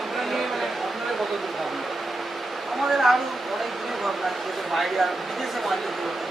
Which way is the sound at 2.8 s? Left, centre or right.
Centre.